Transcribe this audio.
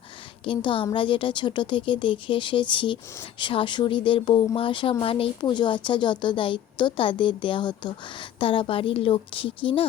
কিন্তু আমরা যেটা ছোটো থেকে দেখে এসেছি, শাশুড়িদের বৌমা আসা মানেই পুজো আচ্চা যত দায়িত্ব তাদের দেওয়া হতো, তারা বাড়ির লক্ষ্মী কি না।